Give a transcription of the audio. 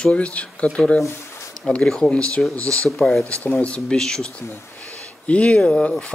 Совесть, которая от греховности засыпает и становится бесчувственной. И